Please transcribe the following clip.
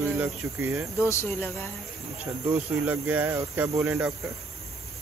सुई लग चुकी है? 2 सुई लगा है। अच्छा, 2 सुई लग गया है। और क्या बोले डॉक्टर?